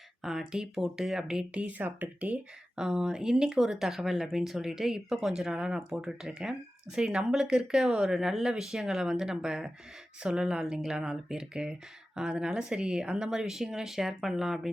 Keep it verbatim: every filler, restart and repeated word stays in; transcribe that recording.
Tea போட்டு அப்படியே tea சாப்பிட்டுக்கிட்டே இன்றைக்கி ஒரு தகவல் அப்படின்னு சொல்லிட்டு இப்போ கொஞ்ச நாளாக நான் போட்டுட்ருக்கேன். சரி, நம்மளுக்கு இருக்க ஒரு நல்ல விஷயங்களை வந்து நம்ம சொல்லலாம் இல்லைங்களா நாலு பேருக்கு. அதனால் சரி அந்த மாதிரி விஷயங்களையும் ஷேர் பண்ணலாம் அப்படின்னு.